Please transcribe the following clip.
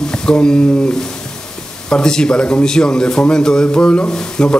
Participa la Comisión de Fomento del Pueblo, no.